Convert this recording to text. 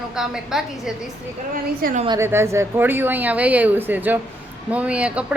કામ એક બાકી છે, તો ઇસ્ત્રી કરવાની છે ને. અમારે તાજા ઘોડિયું અહીંયા વહી આવ્યું છે. જો મમ્મીએ કપડાં.